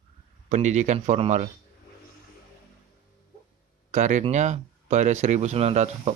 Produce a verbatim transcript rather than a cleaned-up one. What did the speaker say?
Pendidikan formal. Karirnya pada seribu sembilan ratus empat.